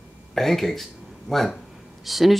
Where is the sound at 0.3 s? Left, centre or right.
Centre.